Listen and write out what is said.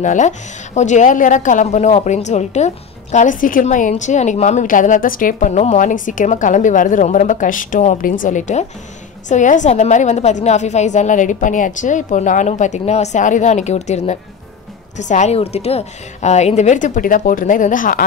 அதனால கொஞ்சம் ஏர்லியராக கிளம்பணும் அப்படின்னு சொல்லிட்டு காலை சீக்கிரமாக எழுந்துச்சு அன்றைக்கி மாமி வீட்டில் அதனால தான் ஸ்டே பண்ணோம். மார்னிங் சீக்கிரமாக கிளம்பி வர்றது ரொம்ப ரொம்ப கஷ்டம் அப்படின்னு சொல்லிட்டு. ஸோ எஸ், அந்த மாதிரி வந்து பார்த்திங்கன்னா அஃபி ஃபைசான்லாம் ரெடி பண்ணியாச்சு. இப்போ நானும் பார்த்திங்கன்னா சாரீ தான் அன்றைக்கி உடுத்திருந்தேன். ஸோ சாரீ உடுத்திட்டு இந்த விருத்துப்பட்டி தான் போட்டிருந்தேன். இது வந்து